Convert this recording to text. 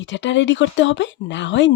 পিঠাটা রেডি করতে হবে, না হয়।